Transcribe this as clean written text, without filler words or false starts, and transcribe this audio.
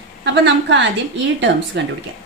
അപ്പൊ നമുക്ക് ആദ്യം ഈ ടേംസ് കണ്ടുപിടിക്കാം.